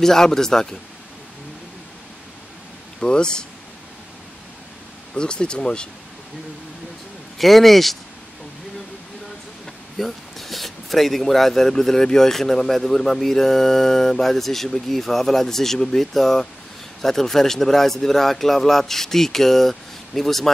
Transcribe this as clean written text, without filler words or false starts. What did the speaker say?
וויאזוי ארבעט עס טאקע? וואס? וואס זאגסטו יצחק משה? כ'הער נישט. יא. פרעגט די גמרא איתיביה רבי אלעזר לרבי יוחנן במה דברים אמורים בעדות אשה בגופה אבל עדות אשה בבתה שטייט דאך בפירוש אין די ברייתא דברי הכל הולד שתוקי, נו וואס מיינט.